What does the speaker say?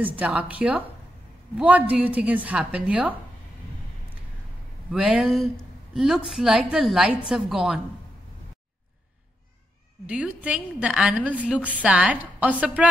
Is dark here. What do you think has happened here? Well, looks like the lights have gone. Do you think the animals look sad or surprised?